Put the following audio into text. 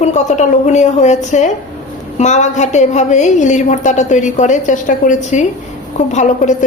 কতটা লোভনীয় হয়েছে। মাওয়া ঘাটে এভাবেই ইলিশ ভর্তাটা তৈরি করে চেষ্টা করেছি খুব ভালো করে।